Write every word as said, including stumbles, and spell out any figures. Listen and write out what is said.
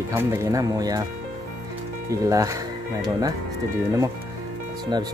Kam dagena mo ya tigla maibona studio namo. Suna.